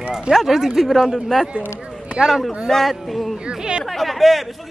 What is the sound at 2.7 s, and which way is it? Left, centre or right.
Speech, centre.